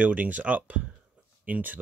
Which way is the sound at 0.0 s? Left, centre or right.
Right.